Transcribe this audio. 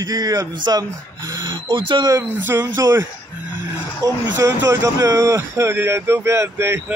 己嘅人生，我真係唔想再，我唔想再咁樣啊！日日都俾人哋。